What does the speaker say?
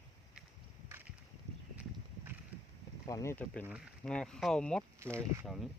ก่อนนี้จะเป๋นนาข้าวหมดเลยแถวนี้